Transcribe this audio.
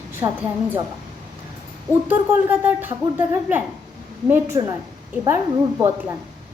সাথে আমি জবা। উত্তর কলকাতার ঠাকুর দেখার প্ল্যান? মেট্রো নয়, এবার রুট বদলান।